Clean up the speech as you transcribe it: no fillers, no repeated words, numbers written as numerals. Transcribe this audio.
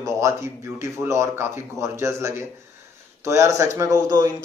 बहुत ही ब्यूटीफुल और काफ़ी गॉर्जियस लगे। तो यार सच में कहूँ तो।